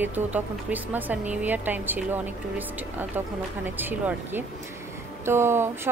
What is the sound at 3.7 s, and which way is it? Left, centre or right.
A woman's voice, centre.